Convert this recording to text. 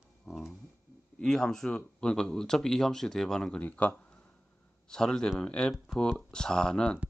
이 함수, 그러니까 어차피 이 함수에 대입하는 거니까 4를 대입하면 f4는.